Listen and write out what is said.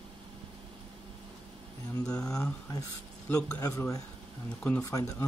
And I've looked everywhere and couldn't find the